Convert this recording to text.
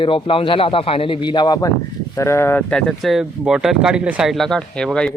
रोप लावून झालं, आता फायनली बी लावा आपण. तर त्याच्यातचे बॉटल काढ, इकडे साईडला काढ. हे बघा.